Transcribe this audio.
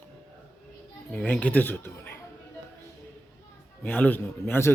मी बँकेतच होतो म्हणे, मी आलोच नव्हतो, मी असं.